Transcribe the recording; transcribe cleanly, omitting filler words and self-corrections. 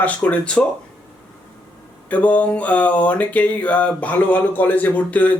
পাশ করেছো এবং অনেকেই ভালো ভালো কলেজে ভর্তি হয়েছে।